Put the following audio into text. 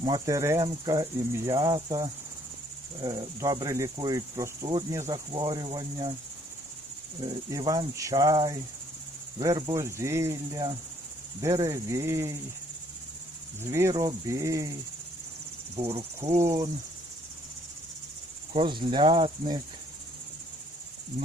Материнка і м'ята добре лікують простудні захворювання, іван-чай, вербозілля, деревій, звіробій, буркун, козлятник.